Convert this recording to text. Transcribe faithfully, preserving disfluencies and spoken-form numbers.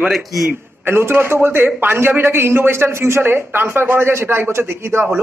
এবারে কি নতুনত্ব বলতে পাঞ্জাবিটাকে ইন্ডো ওয়েস্টার্ন ফিউশনে ট্রান্সফার করা যায়, সেটা এই বছর দেখিয়ে দেওয়া হলো।